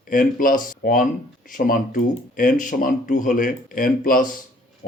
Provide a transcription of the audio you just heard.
n plus 1 সমান 2, n সমান 2 হলে n plus